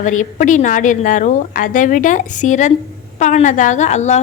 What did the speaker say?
அவர் எப்படி நாடியிருந்தாரோ அதை விட சிறப்பானதாக அல்லாஹ்.